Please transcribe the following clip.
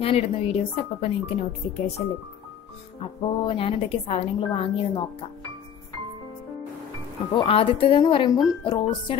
ഞാനിടുന്ന വീഡിയോസ് അപ്പോൾ നിങ്ങൾക്ക് നോട്ടിഫിക്കേഷൻ ലഭിക്കും. അപ്പോൾ ഞാനെന്തൊക്കെ സാധനങ്ങൾ വാങ്ങിയെന്ന് നോക്കാം. അപ്പോൾ ആദ്യത്തേതെന്ന് പറയുമ്പം റോസ്റ്റഡ്.